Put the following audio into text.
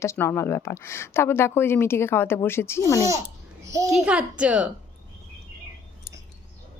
এটা নর্মাল ব্যাপার। তারপর দেখো এই যে মিঠিকে খাওয়াতে বসেছি, মানে কি খাচ্ছ?